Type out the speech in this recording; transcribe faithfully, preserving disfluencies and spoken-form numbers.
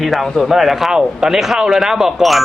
สามศูนย์เมื่อไหร่จะเข้า ตอนนี้เข้าแล้วนะบอกก่อน